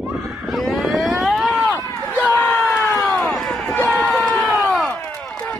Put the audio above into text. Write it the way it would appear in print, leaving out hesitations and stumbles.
Yeah! Yeah! Yeah!